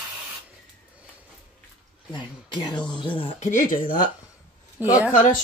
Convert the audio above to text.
Then get a load of that. Can you do that? Yeah. Go on, Connor.